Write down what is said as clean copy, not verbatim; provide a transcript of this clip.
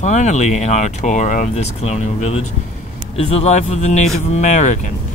Finally, in our tour of this colonial village is the life of the Native American.